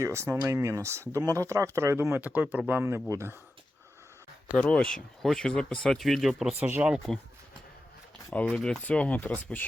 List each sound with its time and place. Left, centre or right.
0.0 s speech: right
2.2 s speech: right
4.5 s speech: centre
6.6 s speech: right
7.1 s speech: centre
8.3 s speech: centre